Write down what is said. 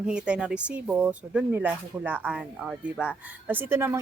Hingi tayo ng resibo, so doon nila huhulaan, o, di ba? Tapos ito namang